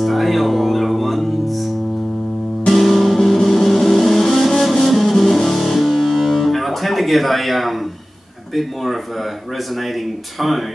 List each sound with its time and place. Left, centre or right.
0.0 s music: centre
2.7 s music: centre
8.5 s speech: centre